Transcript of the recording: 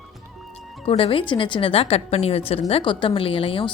கூடவே சின்ன சின்னதாக கட் பண்ணி வச்சுருந்த கொத்தமல்லி இலையும்.